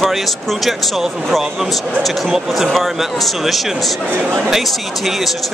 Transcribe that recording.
Various projects solving problems to come up with environmental solutions. ICT is a